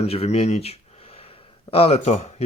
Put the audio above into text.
Będzie wymienić, ale to.